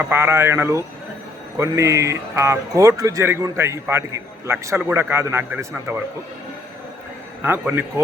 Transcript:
పారాయణలు కొన్ని కోట్లు జరిగి ఉంటాయి ఈ పాటికి, లక్షలు కూడా కాదు నాకు తెలిసినంత వరకు. కొన్ని.